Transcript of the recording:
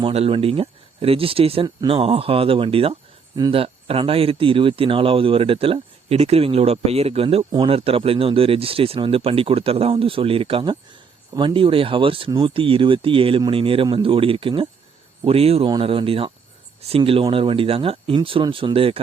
Model வண்டிங்க. Registration இன்னும் ஆகாத வண்டி தான். இந்த 2024வது வருடத்தில் எடுக்கிறவங்களோட பெயருக்கு வந்து ஓனர் தரப்புலேருந்து வந்து ரெஜிஸ்ட்ரேஷன் வந்து பண்ணி கொடுத்துறதா வந்து சொல்லியிருக்காங்க. வண்டியுடைய ஹவர்ஸ் 127 மணி நேரம் வந்து ஓடி இருக்குங்க. ஒரே ஒரு ஓனர் வண்டி தான், சிங்கிள் ஓனர் வண்டி தாங்க. இன்சூரன்ஸ் வந்து